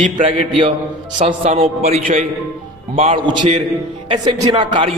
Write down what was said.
દીપ પ્રાગટ્ય, સંસ્થાનો પરિચય, બાળ ઉછેર, એસએમસીના કાર્યો.